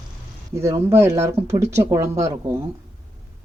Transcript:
இது ரொம்ப எல்லாருக்கும் பிடிச்ச குழம்பா இருக்கும்.